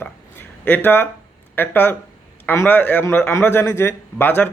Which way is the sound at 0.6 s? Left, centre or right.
Left.